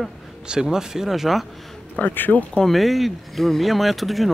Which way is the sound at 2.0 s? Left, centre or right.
Left.